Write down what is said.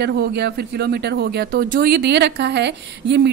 हो गया, फिर किलोमीटर हो गया। तो जो ये दे रखा है ये।